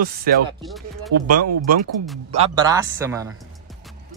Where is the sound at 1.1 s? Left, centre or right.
Right.